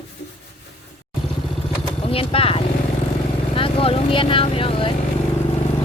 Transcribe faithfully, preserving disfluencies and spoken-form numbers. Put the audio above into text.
โรงเรียนป้านี่ มาก่อนโรงเรียนเฮาพี่น้องเอ้ย